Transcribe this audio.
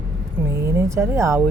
മീൻ വെച്ചാൽ.